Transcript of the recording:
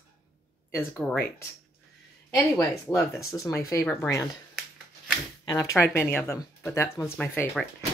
is great. Anyways, love this. This is my favorite brand. And I've tried many of them, but that one's my favorite.